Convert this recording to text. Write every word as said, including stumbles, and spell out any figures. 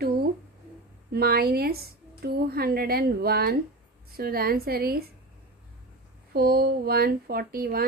Two minus two hundred and one. So the answer is four one forty-one.